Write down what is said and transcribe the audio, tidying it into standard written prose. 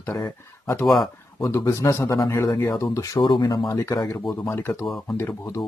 ಅಥವಾ ಒಂದು ಬಿಸ್ನೆಸ್ ಅಂತ ನಾನು ಹೇಳ್ದಂಗೆ ಯಾವುದೋ ಒಂದು ಶೋರೂಮಿನ ಮಾಲೀಕರಾಗಿರ್ಬೋದು, ಮಾಲೀಕತ್ವ ಹೊಂದಿರಬಹುದು.